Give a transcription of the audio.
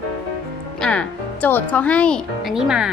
โจทย์เขาให้อันนี้มา